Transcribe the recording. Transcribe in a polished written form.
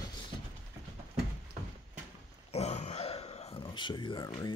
And I'll show you that ring.